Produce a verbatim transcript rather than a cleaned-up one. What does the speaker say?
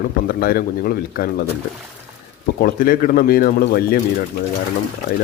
പന്ത്രണ്ടായിരം കുഞ്ഞുങ്ങൾ വിൽക്കാനുള്ളതുണ്ട്. ഇപ്പോൾ കുളത്തിലേക്ക് ഇടുന്ന മീൻ നമ്മൾ വലിയ മീനാണ്, കാരണം അതിന്.